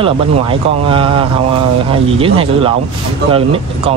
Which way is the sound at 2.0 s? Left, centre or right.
Centre.